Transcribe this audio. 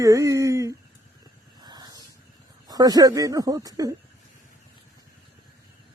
এই সেদিন হতে।